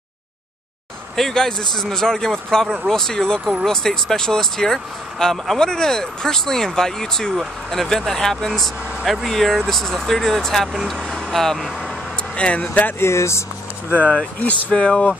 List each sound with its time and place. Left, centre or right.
1.1 s speech: centre
12.4 s speech: left
13.0 s speech: left
13.9 s speech: left